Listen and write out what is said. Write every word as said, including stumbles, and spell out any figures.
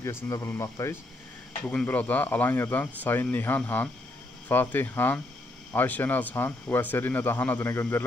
Bölgesinde bulunmaktayız. Bugün burada Alanya'dan Sayın Nihan Han, Fatih Han, Ayşenaz Han ve Selina Dahan adına gönderilen